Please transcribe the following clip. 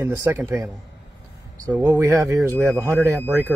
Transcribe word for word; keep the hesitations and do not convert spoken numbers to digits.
In the second panel. So what we have here is we have a hundred amp breaker.